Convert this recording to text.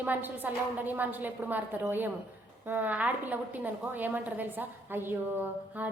మనుషులు సల్ల ఉండని మనుషులు ఎప్పుడు మారుతారో ఏమో. ఆడపిల్ల పుట్టిందనుకో ఏమంటారు తెలుసా? అయ్యో.